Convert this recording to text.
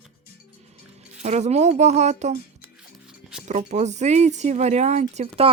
Розмов багато, пропозицій, варіантів. Так.